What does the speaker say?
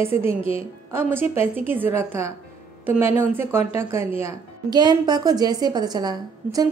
पैसे देंगे और मुझे पैसे की ज़रूरत था तो मैंने उनसे कांटेक्ट कर लिया। ज्ञानपा को जैसे पता चला जन।